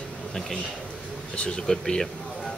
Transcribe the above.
I'm thinking this is a good beer.